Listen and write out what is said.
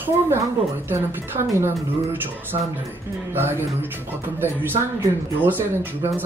처음에 한국 올 때는 비타민은 늘 줘, 사람들이. 나에게 늘 주고. 근데 유산균 요새는 주변.